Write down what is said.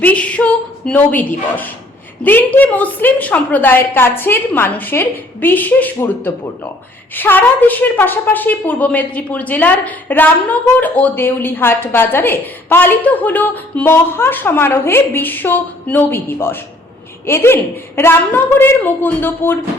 বিশ্ব নবী দিবস দিনটি মুসলিম সম্প্রদায়ের কাছের মানুষের বিশেষ গুরুত্বপূর্ণ। সারা দেশের পাশাপাশি পূর্ব মেদিনীপুর জেলার রামনগর ও দেউলিহাট বাজারে পালিত হল মহা সমারোহে বিশ্ব নবী দিবস। এদিন রামনগরের মুকুন্দপুর